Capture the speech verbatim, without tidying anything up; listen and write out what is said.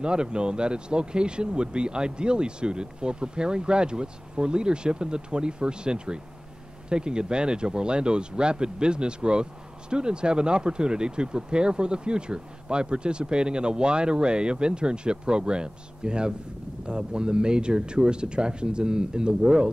Not have known that its location would be ideally suited for preparing graduates for leadership in the twenty-first century. Taking advantage of Orlando's rapid business growth, students have an opportunity to prepare for the future by participating in a wide array of internship programs. You have uh, one of the major tourist attractions in, in the world.